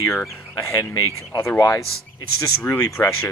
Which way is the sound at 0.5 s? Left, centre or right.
Left.